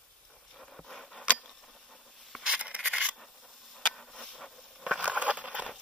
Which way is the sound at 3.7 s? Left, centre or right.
Centre.